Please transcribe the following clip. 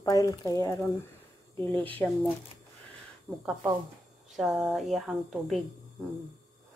File kay aron dili siya mo mukapaw sa iyahang tubig.